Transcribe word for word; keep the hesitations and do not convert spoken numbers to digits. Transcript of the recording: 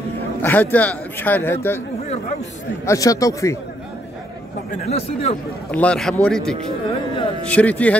هذا بشحال هذا؟ أربعة وستين. اش عطوك فيه؟ باقيين على سيدي ربي. الله يرحم والديك. شريتيه؟